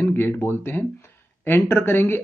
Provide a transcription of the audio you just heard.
Gate बोलते हैं। Enter करेंगे।